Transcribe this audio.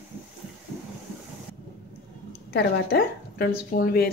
తర్వాత 2 స్పూన్లు.